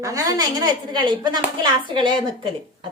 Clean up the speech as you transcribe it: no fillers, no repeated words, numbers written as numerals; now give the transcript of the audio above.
അങ്ങനെ തന്നെ എങ്ങനെ വെച്ചിട്ട് കളി. ഇപ്പൊ നമുക്ക് ലാസ്റ്റ് കളിയാ നിക്കല്.